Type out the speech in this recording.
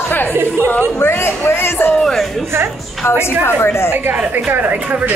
Where is it? Always. Oh, she covered it. I got it. I got it. I covered it.